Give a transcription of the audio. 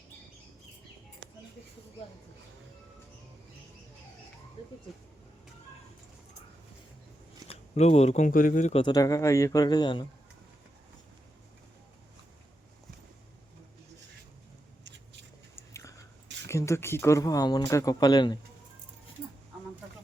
লোক ওরকম করে করে কত টাকা ইয়ে করে জানো। কিন্তু কি করবো, এমনকার কপালে নেই।